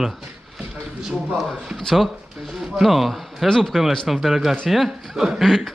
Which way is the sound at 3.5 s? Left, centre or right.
Centre.